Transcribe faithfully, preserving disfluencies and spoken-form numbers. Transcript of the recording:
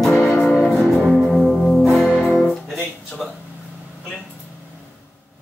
Jadi coba clean.